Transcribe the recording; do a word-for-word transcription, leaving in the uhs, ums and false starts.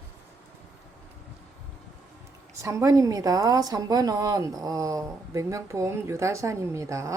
삼 번입니다. 삼 번은 어, 명명품 유달산입니다.